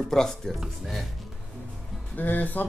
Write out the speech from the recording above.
プラスってやつですね。で、